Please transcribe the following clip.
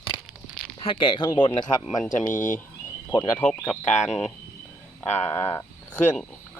ถ้าแกะข้างบนนะครับ มันจะมีผลกระทบกับการ เคลื่อน